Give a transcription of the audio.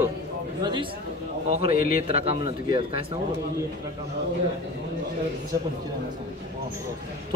Nima deysiz? Oxiri 57 raqam bilan tugayapti. Qaysidan urug'? 57 raqam.